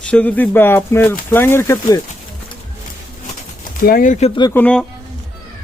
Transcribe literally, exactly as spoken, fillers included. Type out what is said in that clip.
সে যদি বা আপনার ফ্লাইংয়ের ক্ষেত্রে ফ্লাইংয়ের ক্ষেত্রে কোনো।